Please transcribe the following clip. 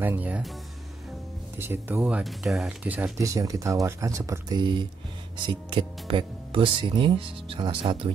Ya. Di situ ada harddisk-harddisk yang ditawarkan seperti Seagate Backblast ini salah satunya.